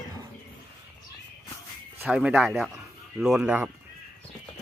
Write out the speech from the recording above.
ใช้ไม่ได้แล้วล้นแล้วครับ